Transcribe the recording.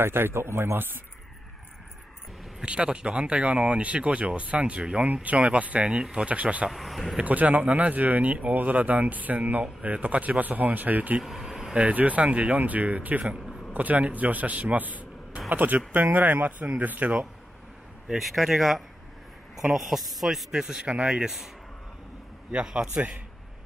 いたいと思います。来た時と反対側の西五条34丁目バス停に到着しました。こちらの72大空団地線の十勝バス本社行き、13時49分、こちらに乗車します。あと10分ぐらい待つんですけど、日陰がこの細いスペースしかないです。いや、暑い。